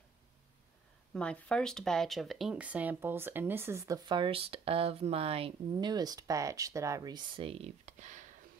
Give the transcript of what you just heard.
My first batch of ink samples, and this is the first of my newest batch that I received.